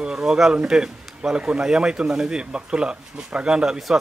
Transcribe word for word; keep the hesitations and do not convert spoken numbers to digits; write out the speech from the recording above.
రోగాలు ఉంటే వాళ్ళకు నయమవుతుంది అనేది భక్తుల ప్రగాఢ విశ్వాసం.